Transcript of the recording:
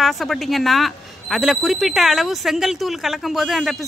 ஆசைப்பட்டீங்கன்னா அதில் குறிப்பிட்ட அளவு செங்கல் தூள் கலக்கும்போது அந்த